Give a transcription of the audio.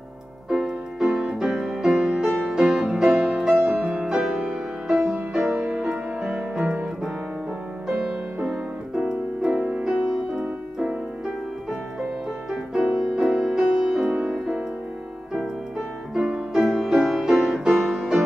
(no speech)